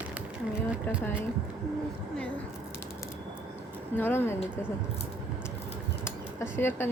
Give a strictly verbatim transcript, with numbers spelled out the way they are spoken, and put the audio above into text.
আমিও একটা খাই। নরম হয়ে যেতেছে। একটা।